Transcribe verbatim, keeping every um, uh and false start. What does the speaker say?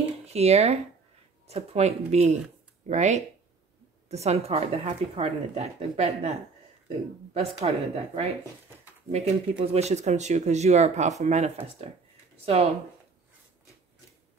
Here to point B, right? The sun card, the happy card in the deck, the bet that the best card in the deck, right? Making people's wishes come true because you are a powerful manifester. So